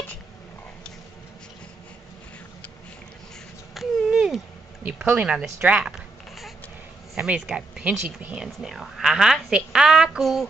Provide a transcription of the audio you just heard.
You're pulling on the strap. Somebody's got pinchy hands now. Haha. Say Aku.